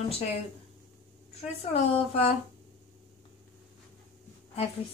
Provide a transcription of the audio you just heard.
To drizzle over everything.